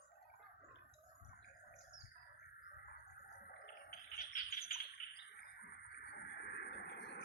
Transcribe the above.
(no speech)